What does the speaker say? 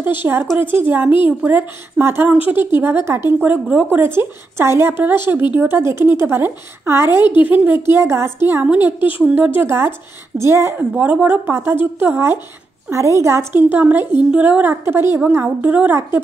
Share করেছি যে আমি উপরের মাথার অংশটি কিভাবে কাটিং করে গ্রো করেছি, চাইলে আপনারা সেই ভিডিওটা দেখে নিতে পারেন। আর এই ডিফেনবেকিয়া গাছটি এমন একটি সৌন্দর্য গাছ যে বড় বড় পাতাযুক্ত হয়। আর এই গাছ কিন্তু আমরা ইনডোরেও রাখতে পারি এবং আউটডোরেও রাখতে।